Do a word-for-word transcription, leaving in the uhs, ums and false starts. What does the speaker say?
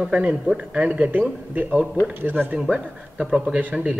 Of an input and getting the output is nothing but the propagation delay.